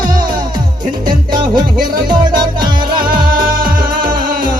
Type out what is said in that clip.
ಎಂತೆಂತ ಹುಡುಗಿಯರ ನೋಡತಾರ.